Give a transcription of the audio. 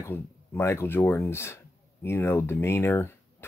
Michael Jordan's, you know, demeanor.